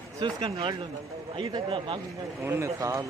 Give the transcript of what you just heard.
చూసుకోండి వాళ్ళు ఐదు బాగుంది. చాలు.